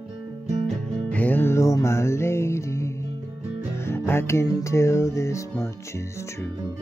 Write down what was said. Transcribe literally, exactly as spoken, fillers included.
Hello, my lady, I can tell this much is true.